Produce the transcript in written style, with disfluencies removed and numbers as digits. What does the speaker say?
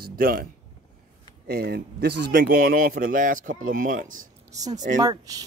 Done. And this has been going on for the last couple of months. Since March.